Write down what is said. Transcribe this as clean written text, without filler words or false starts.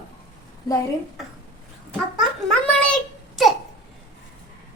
ലൈറിൻ. അപ്പം നമ്മളിട്ട്.